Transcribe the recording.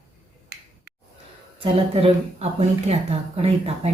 चला तर आपण इथे आता कढई तापायला.